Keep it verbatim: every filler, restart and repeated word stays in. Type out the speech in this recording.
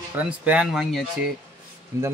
Friends, fan வாங்கியாச்சு. இந்த.